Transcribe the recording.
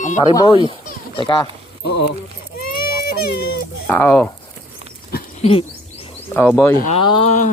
Pare boy. Teka. Oo. Oo. Oo, boy. Ah.